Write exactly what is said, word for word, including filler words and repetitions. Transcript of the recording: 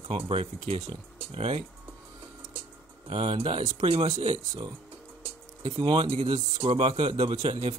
Account verification. All right, and that is pretty much it. So if you want, you can just scroll back up, double check the